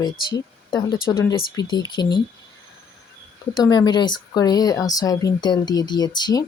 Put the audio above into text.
করেছি। তাহলে চলুন রেসিপি দেখে নিই। প্রথমে আমি রাইস কুকারে সয়াবিন তেল দিয়ে দিয়েছি।